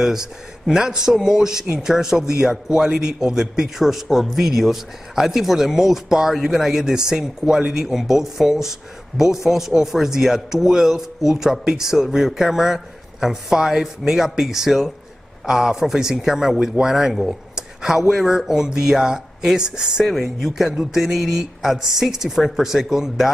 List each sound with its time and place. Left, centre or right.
0.0 s speech: centre
2.3 s speech: right; by 23.3 s centre